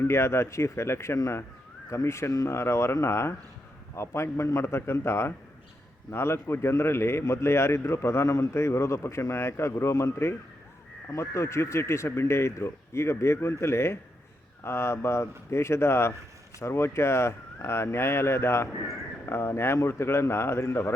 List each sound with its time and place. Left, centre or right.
0.0 s a man's voice: left